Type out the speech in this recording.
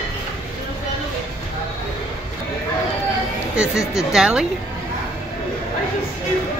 This is the deli.